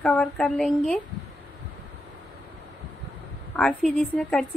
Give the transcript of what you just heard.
Cover कर लेंगे और फिर इसमें करछी।